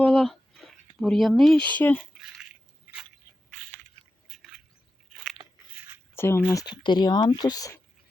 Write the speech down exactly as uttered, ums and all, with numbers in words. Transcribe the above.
Бур'яни ще. Це у нас тут теріантус.